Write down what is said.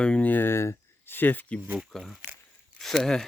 Mnie siewki buka.